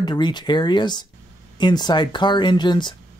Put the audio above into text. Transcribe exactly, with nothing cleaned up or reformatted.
To reach areas, inside car engines,